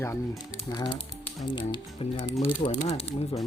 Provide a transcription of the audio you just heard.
ยันนะฮะด้านหลังเป็นยันมือสวยมาก มือสวย